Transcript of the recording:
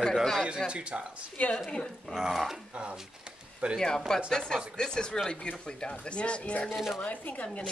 But It does? Using two tiles. Yeah. Ah. But it's Yeah, but not this is really beautifully done. This is exactly. No, I think I'm gonna.